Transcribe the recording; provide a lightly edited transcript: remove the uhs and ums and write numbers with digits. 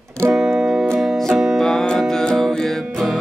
Zapadel je.